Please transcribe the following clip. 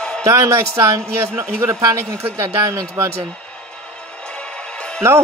Dynamax time. He has no. He got to panic and click that Dynamax button. No.